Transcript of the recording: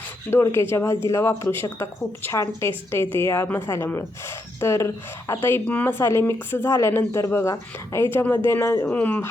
दोडक्याच्या भाजीला वापरू शकता. खूप छान टेस्ट येते या मसाल्यामुळं. तर आता हे मसाले मिक्स झाल्यानंतर बघा, याच्यामध्ये ना.